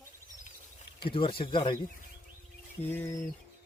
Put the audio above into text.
किती वर्षाची झाड आहे ती? ही?